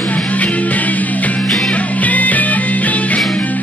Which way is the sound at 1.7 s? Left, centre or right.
Left.